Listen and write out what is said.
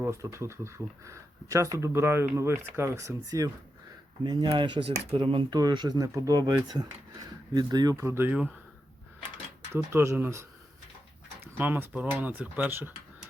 Росту, тьфу-тьфу-тьфу. Часто добираю нових цікавих самців, міняю щось, експериментую, щось не подобається. Віддаю, продаю. Тут теж у нас мама спарована цих перших.